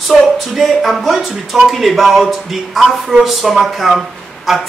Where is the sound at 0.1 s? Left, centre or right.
Centre.